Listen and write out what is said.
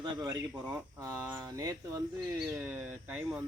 தான் இப்போ வரைக்கும் போகிறோம். நேற்று வந்து டைம் வந்து.